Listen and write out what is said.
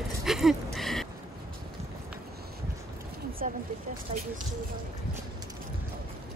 In 75th, I used to work.